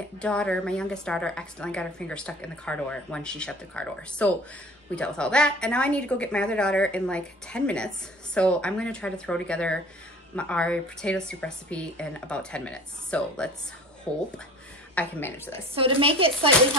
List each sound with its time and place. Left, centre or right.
0.2 s a woman's voice: centre
15.7 s a woman's voice: centre